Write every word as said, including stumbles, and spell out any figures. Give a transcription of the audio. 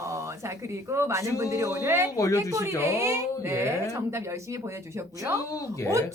자, 그리고 많은 분들이 오늘 올려주시죠. 해코리레이 네, 예. 정답 열심히 보내주셨고요. 쭉, 예.